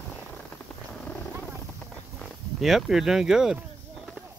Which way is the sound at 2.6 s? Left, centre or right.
Centre.